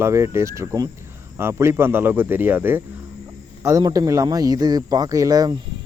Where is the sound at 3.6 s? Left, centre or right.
Right.